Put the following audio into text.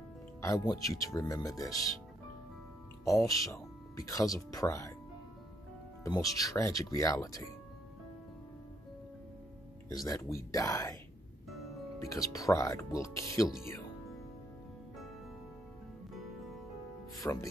I want you to remember this. Also, because of pride, the most tragic reality is that we die, because pride will kill you from the